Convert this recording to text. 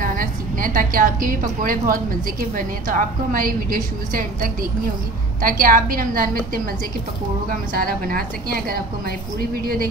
बनाना सीखना है ताकि आपके भी पकौड़े बहुत मज़े के बने। तो आपको हमारी वीडियो शुरू से एंड तक देखनी होगी ताकि आप भी रमज़ान में इतने मज़े के पकौड़ों का मसाला बना सकें। अगर आपको हमारी पूरी वीडियो।